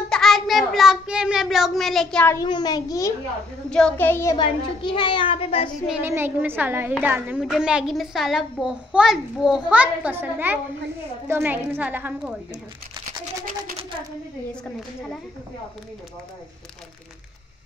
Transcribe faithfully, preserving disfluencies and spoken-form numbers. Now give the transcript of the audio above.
तो आज मैं ब्लॉग पे मैं ब्लॉग में लेके आ रही हूँ मैगी, जो कि ये बन चुकी है। यहाँ पे बस मैंने मैगी मसाला ही डालना है। मुझे मैगी मसाला बहुत बहुत पसंद है, तो मैगी मसाला हम खोलते हैं। ये इसका मैगी मसाला है।